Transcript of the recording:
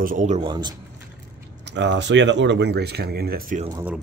Those older ones. So yeah, that Lord of Windgrace kind of gave me that feeling a little.